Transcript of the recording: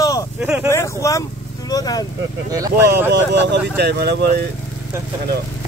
ແມ່ນຄວາມ ຊູລົດຫັ້ນ. ບໍ່ ບໍ່ ບໍ່ ເຂົາວິໄຈມາແລ້ວ ບໍ່ໄດ້ນັ້ນດອກ.